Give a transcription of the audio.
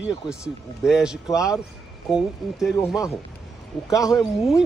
Com esse bege claro com interior marrom. O carro é muito